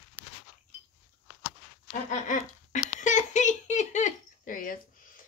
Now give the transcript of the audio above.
There he is.